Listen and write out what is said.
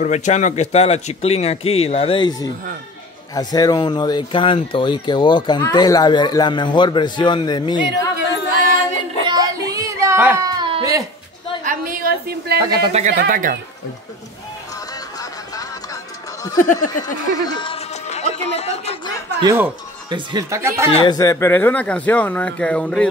Aprovechando que está la chiclín aquí, la Daisy, hacer uno de canto y que vos cantés la mejor versión de mí. Pero que sea en realidad. Amigos, simplemente. Taca, taca, taca, taca. O que me toque el huepa. Viejo, es el taca, taca. Y ese, pero es una canción, no es que es un ritmo.